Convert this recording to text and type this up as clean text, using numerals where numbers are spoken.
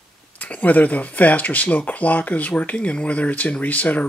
Whether the fast or slow clock is working and whether it's in reset or